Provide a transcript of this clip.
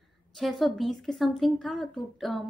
620 के समथिंग था। तो।